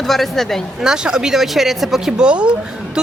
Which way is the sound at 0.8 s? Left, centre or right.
Centre.